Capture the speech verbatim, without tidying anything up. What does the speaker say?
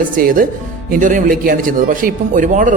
ചെയ്ത് ഇന്റർവ്യൂ വിളിക്കുകയാണ് ചെയ്യുന്നത്. പക്ഷേ ഇപ്പം ഒരുപാട്.